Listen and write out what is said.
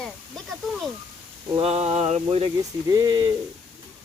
দেখা তুমি। আর মইরা গেছি রে।